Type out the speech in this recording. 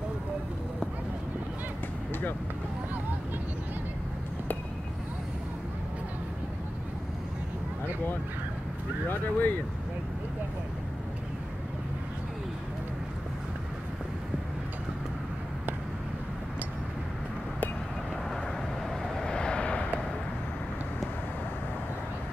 Here we go. Atta boy. He'll be right there with you.